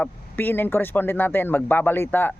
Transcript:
PNN correspondent natin magbabalita.